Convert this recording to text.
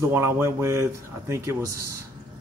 The one I went with, I think it was